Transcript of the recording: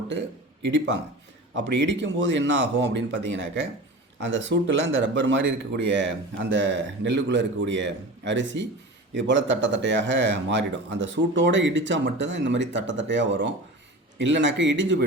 போட்டு இடிப்பாங்க. அப்படி இடிக்கும்போது என்ன ஆகும் அப்படின்னு பார்த்தீங்கன்னாக்க, அந்த சூட்டில் அந்த ரப்பர் மாதிரி இருக்கக்கூடிய அந்த நெல்லுக்குள்ளே இருக்கக்கூடிய அரிசி இது போல் தட்டை தட்டையாக மாறிடும். அந்த சூட்டோடு இடித்தா மட்டும்தான் இந்த மாதிரி தட்டை தட்டையாக வரும். இல்லைனாக்கா இடிஞ்சு போய்டும்.